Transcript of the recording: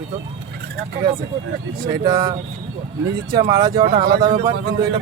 ঠিক আছে, সেটা নিজ ইচ্ছা মারা যাওয়াটা আলাদা ব্যাপার, কিন্তু এটা।